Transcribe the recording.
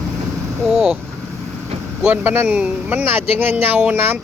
โอ้ กวนปานนั้นมันน่าจะเงาน้ำ